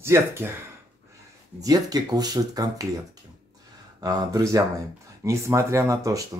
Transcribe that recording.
Детки. Детки кушают котлетки. Друзья мои, несмотря на то, что